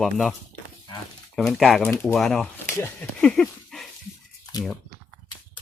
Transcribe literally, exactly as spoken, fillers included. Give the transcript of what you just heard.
วมเนาะ ก็มันกาก็มันอัวเนาะ นี่ครับ